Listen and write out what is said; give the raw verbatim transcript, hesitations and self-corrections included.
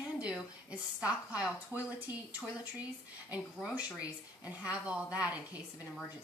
Can do is stockpile toilet toiletries and groceries and have all that in case of an emergency.